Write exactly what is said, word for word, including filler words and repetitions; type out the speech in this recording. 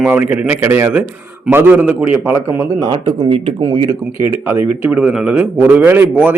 அப்படின்னு கேட்டிங்கன்னா கிடையாது. மது அருந்தக்கூடிய பழக்கம் வந்து நாட்டுக்கும் வீட்டுக்கும் உயிருக்கும் கேடு. அதை விட்டு விடுவது நல்லது. ஒருவேளை போதை.